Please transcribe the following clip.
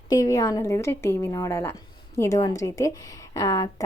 TV ಆನಲ್ಲಿದ್ದರೆ TV ನೋಡಲ್ಲ. ಇದು ಒಂದು ರೀತಿ.